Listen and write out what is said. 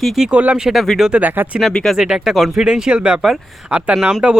কি কি করলাম সেটা ভিডিওতে দেখাচ্ছি না, because এটা একটা কনফিডেন্সিয়াল ব্যাপার। আর তার নামটা।